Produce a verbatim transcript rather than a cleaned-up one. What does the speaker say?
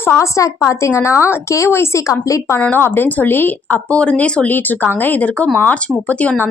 FASTag பார்த்தீங்கன்னா KYC complete பண்ணணும் அப்படின்னு சொல்லி அப்போ இருந்தே சொல்லிட்டு இருக்காங்க. இதற்கு மார்ச் முப்பத்தி ஒன்றாம்.